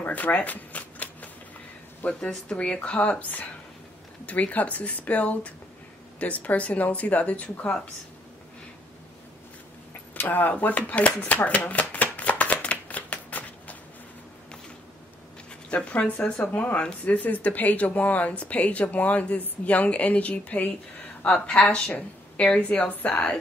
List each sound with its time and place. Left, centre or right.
0.0 s shuffling cards: left
2.0 s speech: left
10.1 s speech: left
11.9 s shuffling cards: left
15.7 s speech: left
21.9 s speech: left